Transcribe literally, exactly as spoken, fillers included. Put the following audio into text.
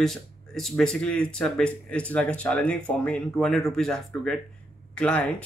It's, it's basically it's a bas-, it's like a challenging for me. In two hundred rupees I have to get clients.